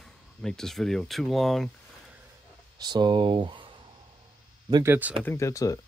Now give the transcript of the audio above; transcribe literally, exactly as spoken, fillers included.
Make this video too long. So I think that's I think that's it.